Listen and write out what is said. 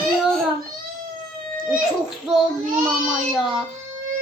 Yapıyorum. Çok zor bir mama ya.